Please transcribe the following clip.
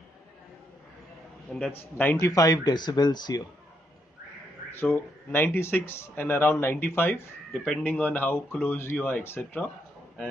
And that's 95 decibels here. So 96 and around 95, depending on how close you are, etc.